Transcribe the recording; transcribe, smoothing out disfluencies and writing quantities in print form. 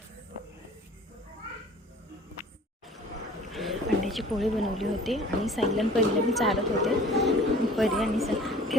अंड्याची पोळी बनवली होती आणि साईला आणि परीला मी चारत होते. परी आणि.